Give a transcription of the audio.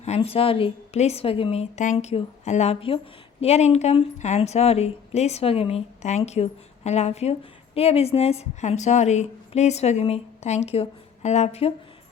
I am sorry, please forgive me, thank you, I love you. Dear income, I am sorry, please forgive me, thank you, I love you. Dear business, I am sorry, please forgive me, thank you, I love you.